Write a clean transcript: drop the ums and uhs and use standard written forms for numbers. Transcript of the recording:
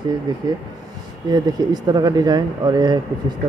देखिए, यह देखिए इस तरह का डिज़ाइन और यह है कुछ इस तरह।